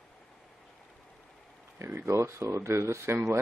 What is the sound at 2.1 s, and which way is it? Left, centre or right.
Speech, right.